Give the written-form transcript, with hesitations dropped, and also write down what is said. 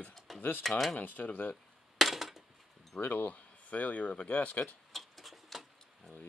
This time, instead of that brittle failure of a gasket, I will